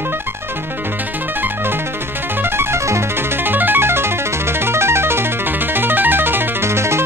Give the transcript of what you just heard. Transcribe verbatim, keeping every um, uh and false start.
(no speech)